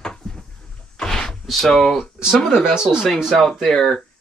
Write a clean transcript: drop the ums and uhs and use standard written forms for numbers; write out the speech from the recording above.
So some of the vessel sinks out there.